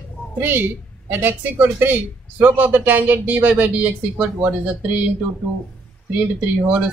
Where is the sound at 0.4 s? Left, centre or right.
Right.